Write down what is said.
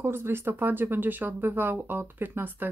Kurs w listopadzie będzie się odbywał od 15